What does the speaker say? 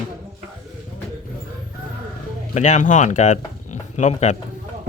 บัดยามฮ้อนก็ลมก็